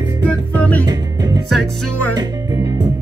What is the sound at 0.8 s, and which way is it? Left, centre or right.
Music, centre.